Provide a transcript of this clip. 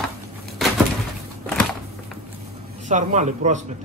Sarmale proaspete.